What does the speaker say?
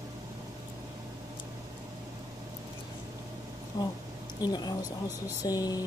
Oh, and I was also saying.